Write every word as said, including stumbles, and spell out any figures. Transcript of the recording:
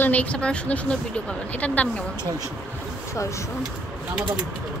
Next আপনারা সুন্দর সুন্দর ভিডিও পাবেন। এটার দাম কেমন? ছয়শো। ছয়শো। দামাদামি করতে।